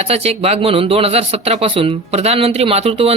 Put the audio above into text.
याचाच एक भाग म्हणून 2017 पासून प्रधानमंत्री मातृत्व.